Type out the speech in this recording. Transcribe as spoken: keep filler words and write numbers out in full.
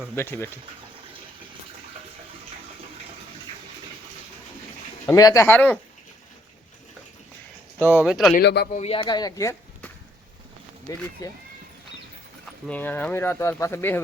બેઠી બેઠી. અમે રાતે સારું. તો મિત્રો, લીલો બાપો વ્યા ગયા એના ઘેર બે દિવસ છે ને અમીરા તો આજ પાસે બે.